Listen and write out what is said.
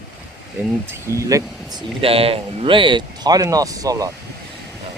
เป็นทีเล็กสีแดงเรไทแรนโนซอรัส